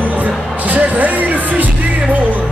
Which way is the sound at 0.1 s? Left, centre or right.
Right.